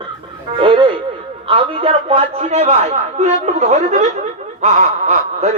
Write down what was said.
এরে আমি যার পাচ্ছি না ভাই, তুই একটু ধরে দিবি? হ্যাঁ হ্যাঁ হ্যাঁ, ধরে।